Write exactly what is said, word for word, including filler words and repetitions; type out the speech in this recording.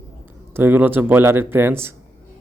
তো এগুলো হচ্ছে ব্রয়লারের প্যান্টস।